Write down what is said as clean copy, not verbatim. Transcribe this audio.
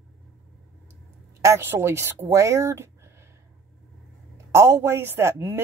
Actually squared. Always that